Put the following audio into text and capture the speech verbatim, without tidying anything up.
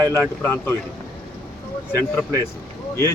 లాంటి ప్రాంతం ఇది, సెంటర్ ప్లేస్. ఏ.